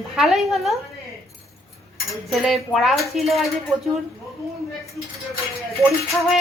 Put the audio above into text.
ভালোই হলো, ছেলের পড়াও ছিল আজ প্রচুর, পরীক্ষা হয়ে।